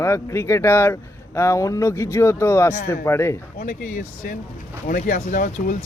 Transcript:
Cricketer, অন্য কিছুও তো আসতে পারে। অনেকেই এসছেন, অনেকেই আসা যাওয়া চলছে।